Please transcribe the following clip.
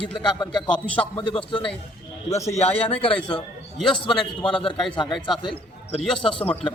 सांगितलं का आपण काय कॉफी शॉपमध्ये बसलो नाही. तुम्ही असं या या नाही करायचं, यस म्हणायचं. तुम्हाला जर काही सांगायचं असेल तर यस असं म्हटलं.